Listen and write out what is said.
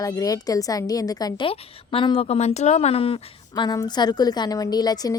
Great తెలుసా అండి. ఎందుకంటే మనం ఒక మంత్లో మనం సరుకులు కానివ్వండి, ఇలా చిన్న.